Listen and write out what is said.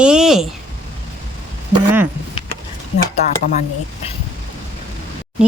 หน้าตาประมาณนี้